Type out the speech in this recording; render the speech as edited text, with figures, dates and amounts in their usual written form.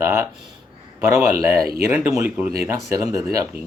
பரவாயில்ல, இரண்டு மொழி கொள்கை தான் சிறந்தது அப்படின்னு.